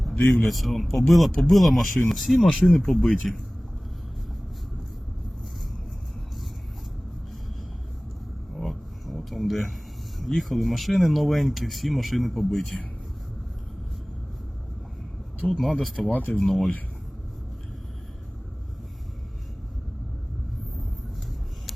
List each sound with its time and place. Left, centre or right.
0.2 s a man's voice: left
0.4 s speech: centre
8.5 s a sound: centre
10.2 s speech: centre
15.4 s speech: centre
16.0 s speech: left